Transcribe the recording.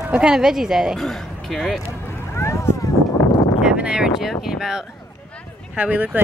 What kind of veggies are they? Carrot. Kevin and I were joking about how we look like.